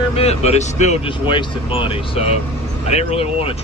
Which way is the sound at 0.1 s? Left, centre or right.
Left.